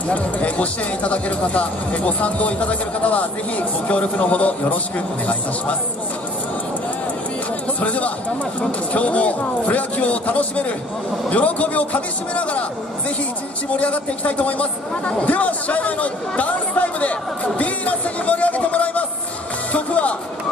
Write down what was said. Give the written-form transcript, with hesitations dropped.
ご支援いただける方、ご賛同いただける方はぜひご協力のほどよろしくお願いいたします。それでは今日もプロ野球を楽しめる喜びをかみしめながら、ぜひ一日盛り上がっていきたいと思います。では試合前のダンスタイムでヴィーナスに盛り上げてもらいます。曲は。